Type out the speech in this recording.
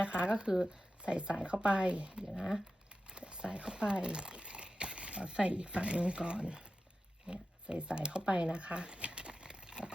นะคะ ก็คือใส่สายเข้าไป เดี๋ยวนะ ใส่สายเข้าไป ขอใส่อีกฝั่งหนึ่งก่อน เนี่ยใส่สายเข้าไปนะคะ